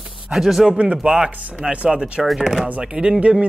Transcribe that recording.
I just opened the box and I saw the charger and I was like, he didn't give me